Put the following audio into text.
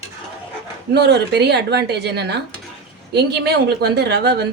இன்னொரு ஒரு பெரிய அட்வான்டேஜ் என்னென்னா, எங்கேயுமே உங்களுக்கு வந்து ரவை வந்து